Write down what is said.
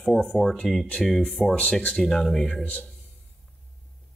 440 to 460 nanometers.